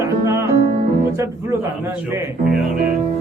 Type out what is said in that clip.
안 나. 어차피 불러도 안 나는데. 해안에.